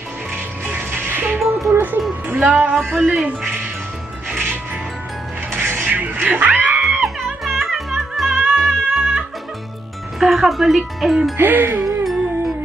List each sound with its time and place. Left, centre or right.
0.7 s music: right
1.7 s a sound: right
2.5 s speech: right
4.3 s music: right
6.8 s music: centre
10.1 s speech: centre
11.3 s speech: right
11.8 s music: centre